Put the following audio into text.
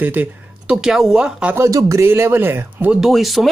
थे। तो क्या हुआ, आपका जो ग्रे लेवल है वो दो हिस्सों में।